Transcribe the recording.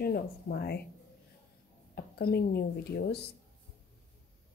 Of my upcoming new videos.